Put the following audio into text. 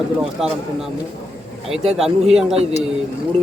మధ్యలో వస్తారనుకున్నాము. అయితే అది అనూహ్యంగా ఇది 3.